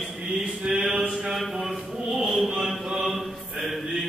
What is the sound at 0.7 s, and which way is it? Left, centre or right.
Mantra, right.